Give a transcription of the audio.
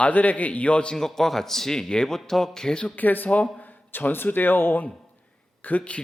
아들에게 이어진 것과 같이 예부터 계속해서 전수되어 온 그